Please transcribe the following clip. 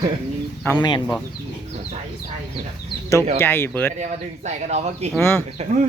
เอาแม่นบ่ ตกใจเบิด เดี๋ยวมาดึงใส่กันเอามากิน เออ